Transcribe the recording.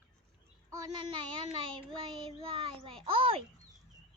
Anai, anai, vai, vai, vai. Oi!